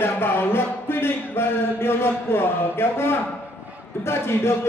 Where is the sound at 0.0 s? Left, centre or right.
Left.